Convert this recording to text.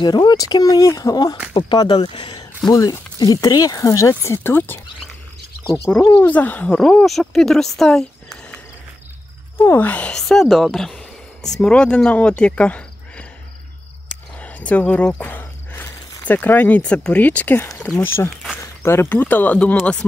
Огірочки мої, о, попадали. Були вітри, вже цвітуть. Кукуруза, горошок підростає. Ой, все добре. Смородина от яка цього року. Це крайній, це порічки, тому що перепутала, думала.